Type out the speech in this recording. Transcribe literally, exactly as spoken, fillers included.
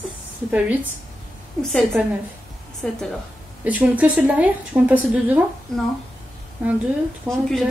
C'est pas huit. Ou sept. C'est pas neuf. sept alors. Mais tu comptes que ceux de l'arrière? Tu comptes pas ceux de devant? Non. un, deux, trois, Je sais plus, j'ai